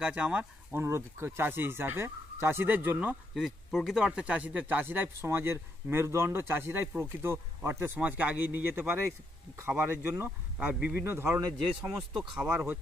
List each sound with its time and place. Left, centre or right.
0.0 s speech: centre
0.7 s speech: right
3.3 s speech: centre
11.0 s speech: right